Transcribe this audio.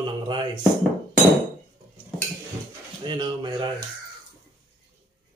Ng rice. Ayan o, may rice.